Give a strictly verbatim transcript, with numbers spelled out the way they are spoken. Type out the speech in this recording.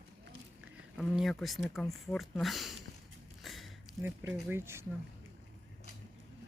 А мені якось некомфортно, непривично.